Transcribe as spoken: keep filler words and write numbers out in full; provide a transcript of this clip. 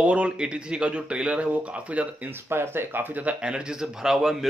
Overall तिरासी का जो ट्रेलर है वो काफी ज्यादा इंस्पायर था, काफी ज्यादा एनर्जी से भरा हुआ है।